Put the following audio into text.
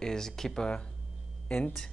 Is Kippah Int.